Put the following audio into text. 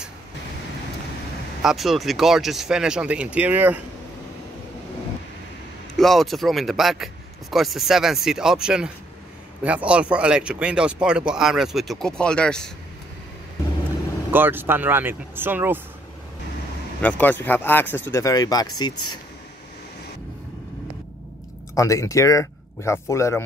Absolutely gorgeous finish on the interior. Loads of room in the back. Of course, the 7-seat option. We have all four electric windows, portable armrests with two cup holders. Gorgeous panoramic sunroof. And of course, we have access to the very back seats. On the interior, we have full leather.